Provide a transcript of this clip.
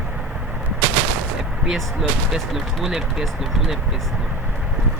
FPS low, FPS low, full FPS low, full FPS low.